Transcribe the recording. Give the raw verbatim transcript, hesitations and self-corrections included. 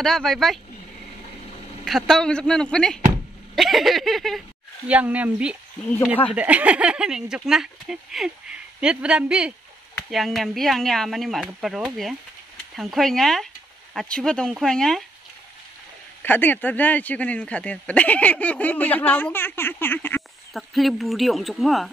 Da bye bye. Kata ong jokna nokpani. Yang nembi. Nengjokha. Nengjokna. Net badambi. Yang nembi yang ne amani magparo be. Thangkoinga. Achuba dongkoinga. Kading etda chigonin kading etda. Mijak namung. Tak pli buri ongjokma.